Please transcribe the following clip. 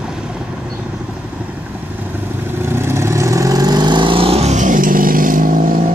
(no speech)